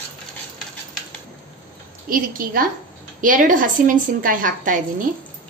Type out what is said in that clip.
ಇದಕ್ಕೀಗ 2 ಹಸಿಮೆಣಸಿನ್ಕಾಯಿ ಹಾಕ್ತಾ ಇದ್ದೀನಿ.